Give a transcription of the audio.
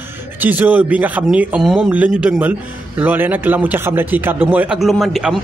Ci jeu bi nga xam ni moom la ñu dëgmal loolee nag, la mu ca xam ne ci kàddu mooy ak lu man di am.